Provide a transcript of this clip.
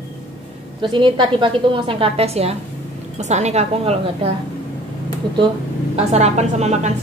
Terus ini tadi pagi tuh ngoseng kates ya. Mesakne kakung kalau nggak ada butuh sarapan sama makan.